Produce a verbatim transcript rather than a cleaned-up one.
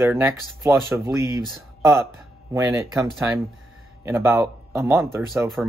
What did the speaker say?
Their next flush of leaves up when it comes time in about a month or so for